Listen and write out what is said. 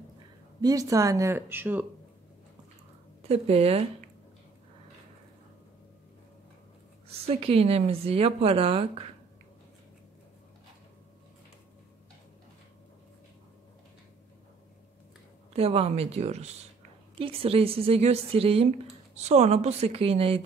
Bir tane şu tepeye sık iğnemizi yaparak devam ediyoruz. İlk sırayı size göstereyim. Sonra bu sık iğneyi